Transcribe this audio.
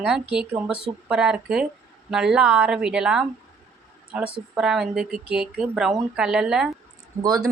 Cake ரொம்ப சூப்பராக இருக்குது. நல்லா ஆற விடலாம். நல்லா சூப்பராக வந்திருக்கு கேக்கு. ப்ரௌன் கலரில் கோதுமை.